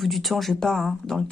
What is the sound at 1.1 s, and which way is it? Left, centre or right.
Speech, centre.